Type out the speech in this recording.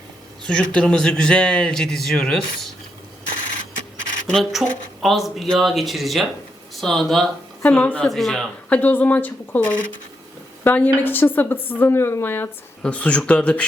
Sucuklarımızı güzelce diziyoruz. Buna çok az bir yağ geçireceğim. Sonra da fırına Hemen fırına. atacağım. Hadi o zaman çabuk olalım. Ben yemek için sabırsızlanıyorum hayatım. Sucuklar da.